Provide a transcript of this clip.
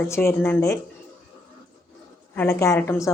വരുന്നുണ്ട്. അവിടെ ക്യാരറ്റും.